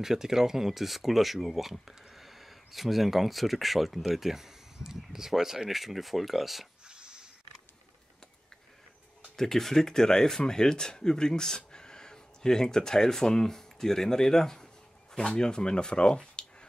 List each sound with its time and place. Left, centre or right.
0.0 s speech: centre
6.9 s a sound: right
9.4 s speech: centre